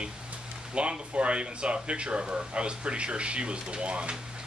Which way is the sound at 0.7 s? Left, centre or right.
Right.